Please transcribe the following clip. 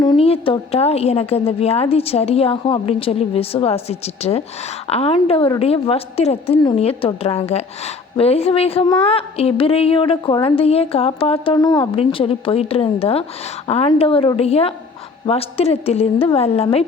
நுனியை தொட்டால் எனக்கு அந்த வியாதி சரியாகும் அப்படின்னு சொல்லி விசுவாசிச்சுட்டு ஆண்டவருடைய வஸ்திரத்தின் நுனியை தொடுறாங்க. வேக வேகமாக எபிரேயோட குழந்தைய காப்பாற்றணும் அப்படின்னு சொல்லி போயிட்டு இருந்தா ஆண்டவருடைய வஸ்திரத்திலிருந்து வல்லமை.